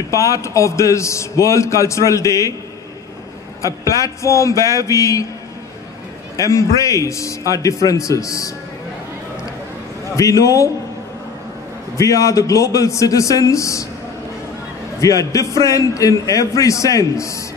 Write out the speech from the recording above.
Part of this World Cultural Day, a platform where we embrace our differences. We know we are the global citizens. We are different in every sense.